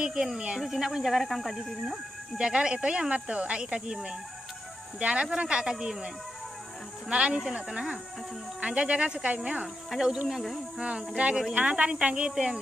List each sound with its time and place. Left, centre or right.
0.0 s speech: centre
2.3 s speech: centre
7.1 s speech: right
9.9 s speech: centre
10.8 s speech: right